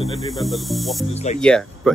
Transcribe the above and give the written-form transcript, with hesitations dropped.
And remember Wappingers Lake. Yeah, but